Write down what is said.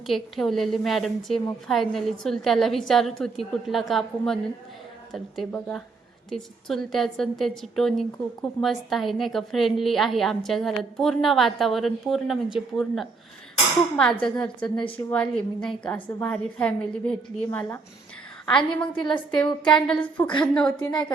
Cake ठेवलेले मॅडमचे. मग finally चुलत्याला विचारत होती कुठला कापू म्हणून, तर ते बघा, तिची चुलत्याचं आणि त्याची टोनिंग खूप खूप मस्त आहे नाही का. फ्रेंडली आहे आमच्या घरात पूर्ण वातावरण, पूर्ण म्हणजे पूर्ण. खूप माझं घरचं नशीबवाली मी नाही का, असं भारी फॅमिली भेटली मला. आणि मग तिला ते कॅन्डलच फुकत नव्हती नाही का.